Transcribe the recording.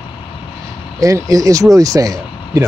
And it's really sad.